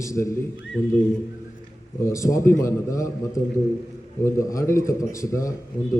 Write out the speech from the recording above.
ದೇಶದಲ್ಲಿ ಒಂದು ಸ್ವಾಭಿಮಾನದ ಮತ್ತೊಂದು ಒಂದು ಆಡಳಿತ ಪಕ್ಷದ ಒಂದು.